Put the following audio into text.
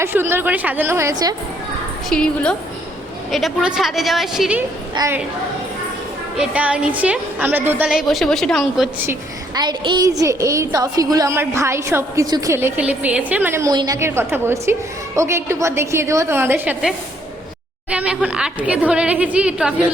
আর সুন্দর করে সাজানো হয়েছে সিঁড়িগুলো। এটা পুরো ছাদে যাওয়ার সিঁড়ি, আর এটা নিচে আমরা দোতলায় বসে বসে ঢং করছি। আর এই যে এই টফিগুলো আমার ভাই সব কিছু খেলে খেলে পেয়েছে, মানে মৈনাকের কথা বলছি, ওকে একটু পর দেখিয়ে দেবো তোমাদের সাথে। আমি এখন আটকে ধরে রেখেছি ট্রফি।